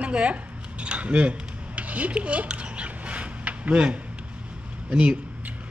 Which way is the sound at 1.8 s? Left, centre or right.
Right.